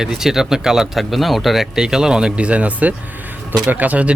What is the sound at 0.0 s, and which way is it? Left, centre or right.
A man's voice, centre.